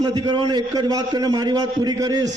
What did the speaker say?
નથી કરવાનું, એક જ વાત કરીને મારી વાત પૂરી કરીશ.